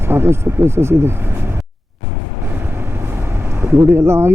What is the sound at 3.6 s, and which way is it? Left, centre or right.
Speech, right.